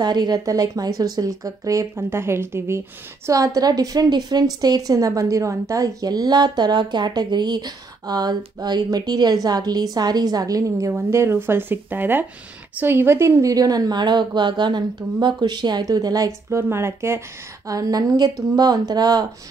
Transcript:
ಸ್ಯಾರಿ ಇರುತ್ತೆ, like Mysuru silk, crepe ಅಂತ ಹೇಳ್ತೀವಿ. ಸೊ ಆ ಥರ ಡಿಫ್ರೆಂಟ್ ಡಿಫ್ರೆಂಟ್ ಸ್ಟೇಟ್ಸಿಂದ ಬಂದಿರೋ ಅಂಥ ಎಲ್ಲ ಥರ ಕ್ಯಾಟಗರಿ ಮೆಟೀರಿಯಲ್ಸ್ ಆಗಲಿ, ಸ್ಯಾರೀಸ್ ಆಗಲಿ ನಿಮಗೆ ಒಂದೇ ರೂಫಲ್ಲಿ ಸಿಗ್ತಾ ಇದೆ. ಸೊ ಇವತ್ತಿನ ವೀಡಿಯೋ ನಾನು ಮಾಡೋವಾಗ ನನಗೆ ತುಂಬ ಖುಷಿ ಆಯಿತು. ಇದೆಲ್ಲ ಎಕ್ಸ್ಪ್ಲೋರ್ ಮಾಡೋಕ್ಕೆ ನನಗೆ ತುಂಬ ಒಂಥರ.